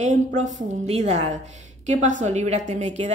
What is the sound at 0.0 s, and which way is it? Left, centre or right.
A woman's voice, right.